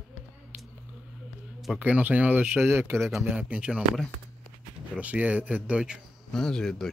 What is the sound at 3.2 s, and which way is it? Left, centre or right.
Speech, centre.